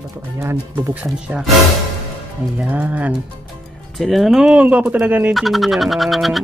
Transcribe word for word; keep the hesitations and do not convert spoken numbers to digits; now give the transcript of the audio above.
Ito, ayan, bubuksan siya. Ayan. Sila, ano, ang gwapo talaga ni Jinyang.